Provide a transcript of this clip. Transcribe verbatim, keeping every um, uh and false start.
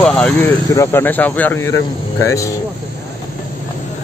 Wah, ini juragane sapi arep ngirim, guys.